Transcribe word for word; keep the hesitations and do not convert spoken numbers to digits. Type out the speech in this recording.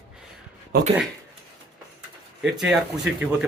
ওকে, এর চেয়ে আর খুশির কি হতে।